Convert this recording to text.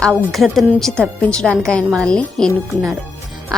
ఆ ఉగ్రత నుంచి తప్పించడానికి ఆయన మనల్ని ఎన్నుకున్నాడు.